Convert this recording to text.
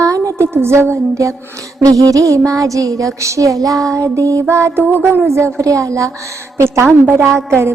मानते तुझ वंद्य. विहिरी माझी रक्षयला देवा तू गणू जवऱ्याला. पितांबरा कर.